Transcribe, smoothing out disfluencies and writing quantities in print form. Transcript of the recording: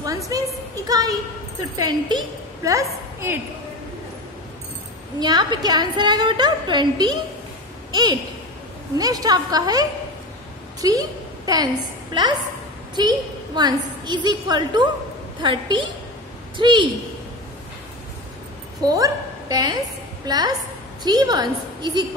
Ones means इकाई, तो 20 plus 8, यहाँ पे क्या आंसर आएगा बेटा? 28। नेक्स्ट आपका है 3 tens plus 3 ones is equal to 33। 4 tens plus 3 ones is equal।